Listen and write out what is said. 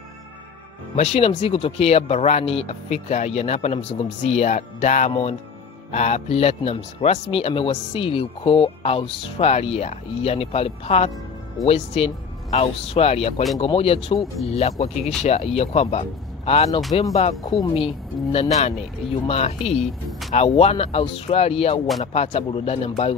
Mashine ya muziki kutokea barani Afrika, yani hapa namzungumzia Diamond Platnumz, rasmi amewasili huko Australia, yani pale Perth, Western Australia, kwa lengo moja tu la kuhakikisha ya kwamba Novemba 18 Ijumaa hii wana Australia wanapata burudani ambayo.